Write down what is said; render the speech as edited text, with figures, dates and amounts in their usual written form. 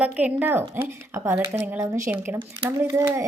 ഒക്കെ ഉണ്ടാവും. അപ്പോൾ അതൊക്കെ നിങ്ങളൊന്ന് ക്ഷമിക്കണം. നമ്മളിത്.